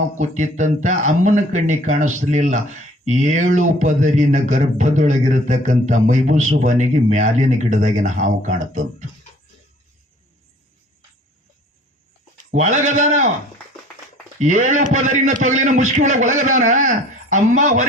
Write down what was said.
ಕೂತಿತ್ತಂತ ಅಮ್ಮನ ಕಣ್ಣಿಗೆ ಕಾಣಿಸ್ಲಿಲ್ಲ. 7 ಪದರಿನ ಗರ್ಭದೊಳಗಿರತಕ್ಕಂಥ ಮೈಬೂ ಸುಬಾನಿಗೆ ಮ್ಯಾಲಿನ ಗಿಡದಾಗಿನ ಹಾವು ಕಾಣುತ್ತಂತ. ಒಳಗದಾನ, 7 ಪದರಿನ ತೊಗಲಿನ ಮುಷ್ಕಿ ಒಳಗದಾನ. ಅಮ್ಮ ಹೊರ.